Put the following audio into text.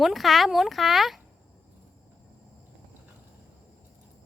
มุนขาหมุนขา